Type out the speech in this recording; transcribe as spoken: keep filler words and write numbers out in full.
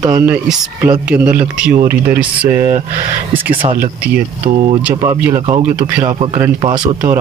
तार इस प्लग के अंदर लगती है और इधर इस इसके साथ लगती है। तो जब आप ये लगाओगे तो फिर आपका करंट पास होता है और।